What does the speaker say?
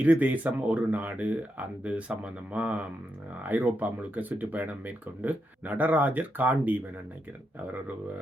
இரு தேசம் ஒரு நாடு அந்த சம்பந்தமாக ஐரோப்பா முழுக்க சுற்றுப்பயணம் மேற்கொண்டு நடராஜர் காண்டீவன் நினைக்கிறேன். அவர் ஒரு